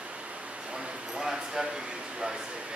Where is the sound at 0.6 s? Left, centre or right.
Right.